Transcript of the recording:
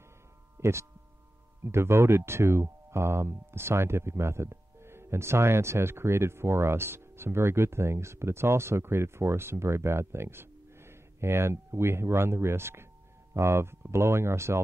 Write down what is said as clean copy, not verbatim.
It's devoted to the scientific method. And science has created for us some very good things, but it's also created for us some very bad things. And we run the risk of blowing ourselves